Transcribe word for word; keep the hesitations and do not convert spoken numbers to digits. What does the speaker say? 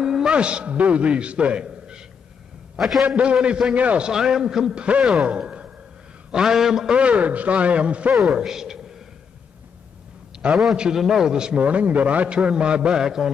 Must do these things. I can't do anything else. I am compelled. I am urged. I am forced. I want you to know this morning that I turned my back on